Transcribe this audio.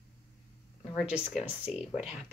We're just going to see what happens.